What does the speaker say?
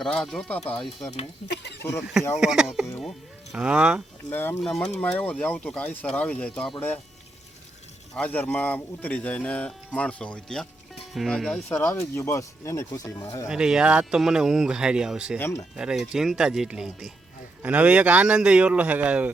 રાહ જોતા હતા આઈસરને, સુરતથી આવવાનું હતું એવું. એટલે અમને મનમાં એવો જ આવતું કે આઈસર આવી જાય તો આપણે હાજરમાં ઉતરી જાય ને માણસો હોય ત્યાં. આજે આઈસર આવી ગયું, બસ એની ખુશીમાં હે. અરે યાર, આજ તો મને ઊંઘ હારી આવશે. એમ ને? અરે ચિંતા જ એટલી હતી અને હવે એક આનંદ એટલો છે કે.